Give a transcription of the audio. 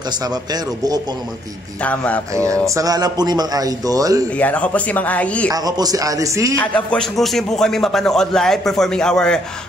Kasama pero buo po ang Mang TV. Tama po. Ayan. Sa ngalan po ni Mang Idol. Ayan, ako po si Mang Ayi. Ako po si Alice. At of course, kung gusto niyo po kami mapanood live performing our